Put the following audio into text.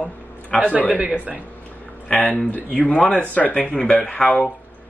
That's like the biggest thing. And you want to start thinking about how